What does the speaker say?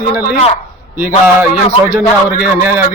ನಲ್ಲಿ ಈಗ ಏನು ಸೌಜನ್ಯ ಅವರಿಗೆ ಅನ್ಯಾಯ.